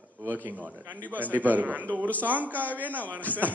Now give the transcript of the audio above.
Working on it. கண்டிப்பா. கண்டிப்பா இருக்கும். அந்த ஒரு சாங்க்காகவே நான் வரேன் சார்.